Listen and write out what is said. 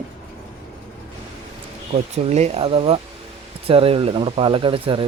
കൊച്ചുള്ളി അഥവാ ചെറിയുള്ളി, നമ്മുടെ പാലക്കാട് ചെറിയ.